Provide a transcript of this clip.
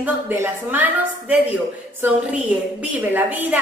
De las manos de Dios. Sonríe, vive la vida.